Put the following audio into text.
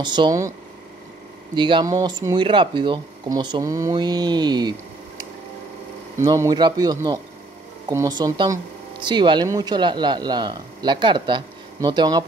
Son, digamos, muy rápidos, como son muy... No, muy rápidos no. Como son tan... Sí, valen mucho la carta, no te van a